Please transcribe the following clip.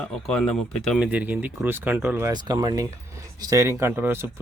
139 తిరిగింది. Cruise control, voice commanding, steering controllers.